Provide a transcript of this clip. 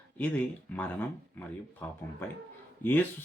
ఇది మరణం మరియు పాపంపై యేసు.